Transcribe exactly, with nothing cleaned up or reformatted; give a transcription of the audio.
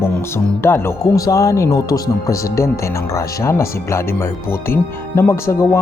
Sundalo, kung saan inutos ng presidente ng Russia na si Vladimir Putin na magsagawa.